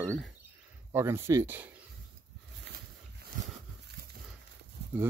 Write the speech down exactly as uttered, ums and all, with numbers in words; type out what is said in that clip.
I can fit